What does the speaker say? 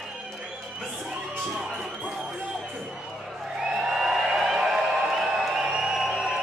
Me say the Czech Republic.